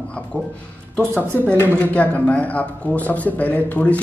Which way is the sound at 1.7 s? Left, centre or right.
Centre.